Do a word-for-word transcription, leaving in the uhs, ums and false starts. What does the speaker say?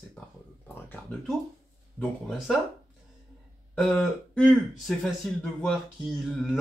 Par, par un quart de tour. Donc on a ça. Euh, U, c'est facile de voir qu'il